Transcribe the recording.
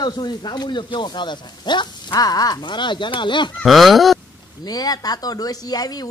છું ઈ કામુડિયો કેવો કાવે છે હે? હા હા. મારા જના લે. લે તા તો ડોશી આવી.